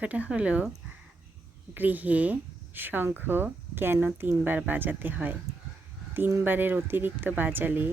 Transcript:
এটা হলো, গৃহে শঙ্খ কেন তিনবার বাজাতে হয়? তিনবারের অতিরিক্ত বাজালে।